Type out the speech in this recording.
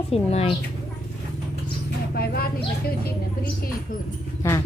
สิ้นใหม่ แม่ไปบ้านนี่ไปชื่อชิ้นน่ะพอดีสี่ผืน ฮะ